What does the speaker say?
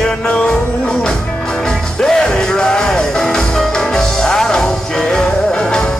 You know that ain't right. I don't care.